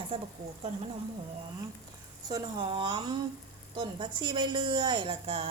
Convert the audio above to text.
ใส่บักกูดก่อนให้มันหอมๆ ส่วนหอม ต้นผักชีใบเลื่อย แล้วก็